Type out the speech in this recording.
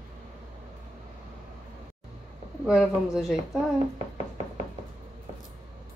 Agora vamos ajeitar.